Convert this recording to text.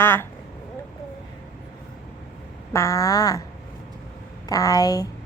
ปลา ไก่